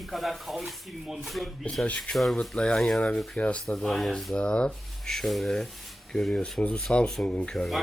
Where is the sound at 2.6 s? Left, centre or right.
Centre.